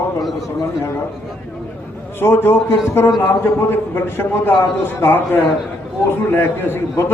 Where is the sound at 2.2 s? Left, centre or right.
Left.